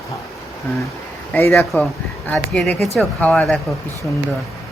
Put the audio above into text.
হ্যাঁ, এই দেখো আজকে রেখেছো খাওয়া, দেখো কি সুন্দর।